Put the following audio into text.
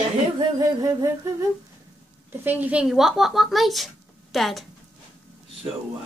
Who? The thingy thingy what, mate? Dead. So.